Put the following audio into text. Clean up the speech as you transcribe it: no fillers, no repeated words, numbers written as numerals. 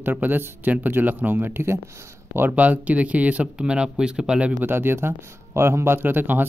उत्तर प्रदेश, जनपद जो लखनऊ में, ठीक है। और बाकी देखिए ये सब तो मैंने आपको इसके पहले अभी बता दिया था। और हम बात करते हैं कहाँ।